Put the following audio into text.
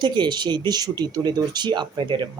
থেকে সেই দৃশ্যটি তুলে ধরছি আপনাদের।